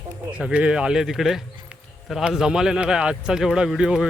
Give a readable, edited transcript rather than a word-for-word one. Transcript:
सगळे आले तिकडे. तर आज धमाल येणार आहे. आजचा जेवढा व्हिडिओ.